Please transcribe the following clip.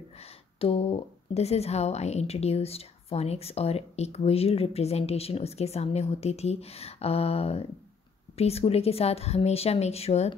तो this is how I introduced phonics और एक विजुअल रिप्रेजेंटेशन उसके सामने होती थी। प्री स्कूलर के साथ हमेशा मेक श्योर।